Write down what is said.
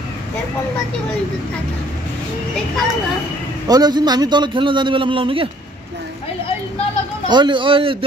अहिले एकछिनमा हामी तल खेल्न जाने बेलामा लाउनु क्या। अहिले।